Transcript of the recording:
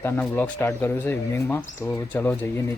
અત્યારના vlog start કર્યો છે ઇવનિંગમાં. તો ચલો જઈએ.